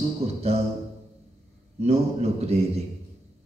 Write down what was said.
Su costado, no lo creeré.